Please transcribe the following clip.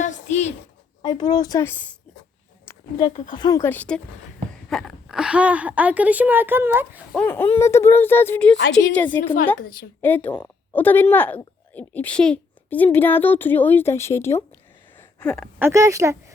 Stars değil. Ay, Brawl Stars. Bir dakika, kafam karıştı. Ha, arkadaşım Hakan var. Onunla da Brawl Stars videosu Ay, benim sınıf çekeceğiz yakında. arkadaşım. Evet, o da benim şey, bizim binada oturuyor, o yüzden şey diyorum. Ha, arkadaşlar.